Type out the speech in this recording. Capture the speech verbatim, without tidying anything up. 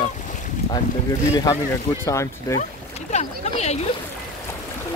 And we're really having a good time today. Come here, you.